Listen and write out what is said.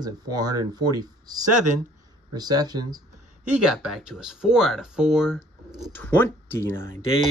And 447 receptions. He got back to us 4 out of 4, 29 days.